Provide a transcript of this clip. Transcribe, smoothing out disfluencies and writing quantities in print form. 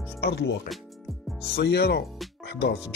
في أرض الواقع. السيارة حظات.